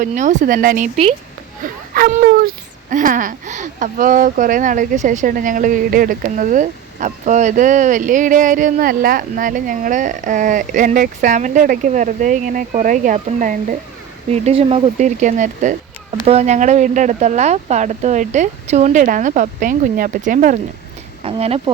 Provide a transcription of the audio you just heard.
പൊന്നൂസ്, ഇതെന്റെ അനിയത്തി അമ്മൂസ്. അപ്പോൾ കുറേ നാളുകൾക്ക് ശേഷമാണ് ഞങ്ങൾ വീഡിയോ എടുക്കുന്നത്. അപ്പോൾ ഇത് വലിയ വീഡിയോ കാര്യമൊന്നും അല്ല, എന്നാലും ഞങ്ങൾ എന്റെ എക്സാമിന്റെ ഇടയ്ക്ക് വെറുതെ ഇങ്ങനെ കുറേ ഗ്യാപ്പ് ഉണ്ടായിട്ടുണ്ട് വീട്ടിൽ ചുമ്മാ കുത്തിയിരിക്കാൻ നേരത്ത്. അപ്പോൾ ഞങ്ങളുടെ വീടിന്റെ അടുത്തുള്ള പാടത്ത് പോയിട്ട് ചൂണ്ടയിടാമെന്ന് പപ്പയും കുഞ്ഞാപ്പച്ചയും പറഞ്ഞു. അങ്ങനെ.